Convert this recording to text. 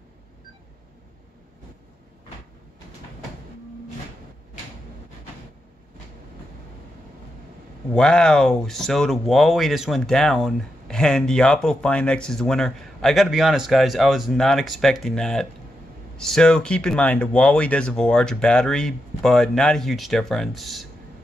Wow, so the Huawei just went down and the Oppo Find X is the winner. I gotta be honest guys, I was not expecting that. So keep in mind, the Huawei does have a larger battery, but not a huge difference.